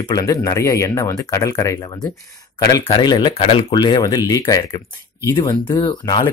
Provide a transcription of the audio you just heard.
ஷிப்லேருந்து நிறைய எண்ணெய் வந்து கடற்கரையில் இல்லை, கடலுக்குள்ளேயே வந்து லீக் ஆயிருக்கு. இது வந்து 4.